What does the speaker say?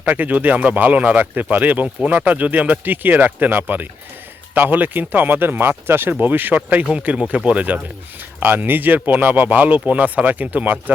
যদি আমরা ভালো না রাখতে পারি এবং পোনাটা যদি আমরা টিকিয়ে রাখতে না পারি, তাহলে কিন্তু আমাদের মাছ চাষের ভবিষ্যৎটাই হুমকির মুখে পড়ে যাবে। আর নিজের পোনা বা ভালো পোনা ছাড়া কিন্তু মাছ চাষ।